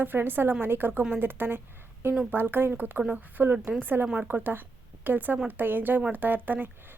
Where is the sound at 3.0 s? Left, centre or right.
Centre.